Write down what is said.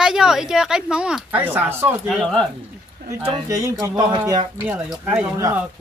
Yog ib co qaib Hmoob. Qaib xam xoj ces ib coob ces yeej tsis tau hais tias.